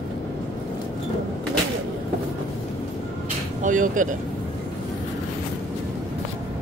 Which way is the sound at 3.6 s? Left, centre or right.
Right.